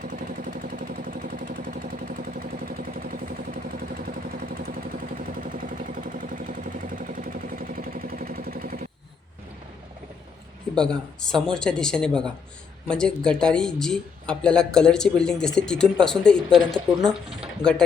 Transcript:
ही बघा, समोरच्या दिशेने बघा, म्हणजे गटारी जी आपल्याला कलरची बिल्डिंग दिसते तिथूनपासून ते इथपर्यंत पूर्ण गटारी.